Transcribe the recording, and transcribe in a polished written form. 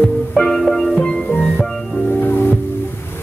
(no speech)